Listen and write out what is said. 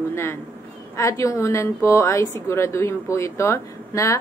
Unan. At yung unan po ay siguraduhin po ito na